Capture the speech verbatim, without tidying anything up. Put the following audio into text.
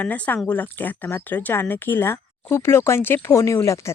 सांगू लागते. आता मात्र जानकीला खूप लोकांचे फोन येऊ लागतात.